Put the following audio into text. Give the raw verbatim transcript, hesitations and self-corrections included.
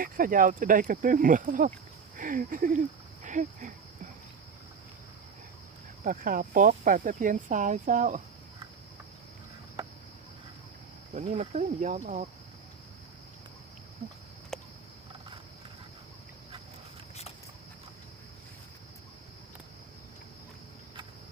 เขย่าจะได้กระตึ้งมา ปลาขาวปอกปลาตะเพียนทรายเจ้า ตัวนี้มันตื้นยอมออก